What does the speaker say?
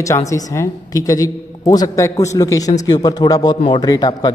Chances हैं, ठीक है जी। हो सकता है कुछ लोकेशंस के ऊपर थोड़ा बहुत मॉडरेट आपका।